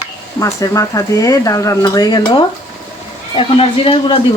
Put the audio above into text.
মাছের মাথা দিয়ে ডাল রান্না হয়ে গেল। এখন আর জিরার গুঁড়া দিব।